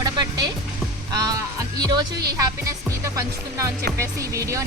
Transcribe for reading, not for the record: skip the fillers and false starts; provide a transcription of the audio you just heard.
చూడబట్టే ఈరోజు ఈ హ్యాపీనెస్ మీతో పంచుకుందాం అని చెప్పేసి ఈ వీడియో.